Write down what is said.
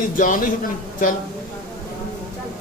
جان نہیں چھٹنی۔ چل۔